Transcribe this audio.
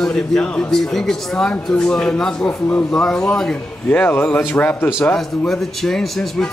Do you think it's time to knock off a little dialogue? And Yeah, let's wrap this up. Has the weather changed since we